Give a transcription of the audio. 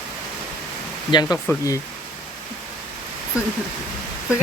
ยังต้องฝึกอีก ฝึก